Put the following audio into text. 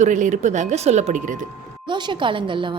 துறையில் இருப்பதாக சொல்லப்படுகிறது. பிரதோஷ காலங்களில்.